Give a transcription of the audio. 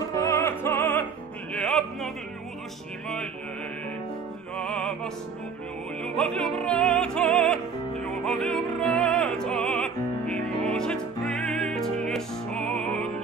Брата не обновлю души моей. Я вас люблю любовью брата, и, может быть, еще.